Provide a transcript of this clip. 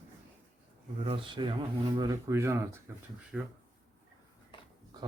Bu biraz şey ama bunu böyle koyacaksın artık, yapacak bir şey yok.